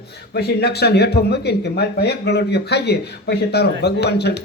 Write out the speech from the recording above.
પછી નકશાને હેઠો મૂકીને કે મારી પાસે એક ગળોટિયો ખાજે, પછી તારો ભગવાન છે.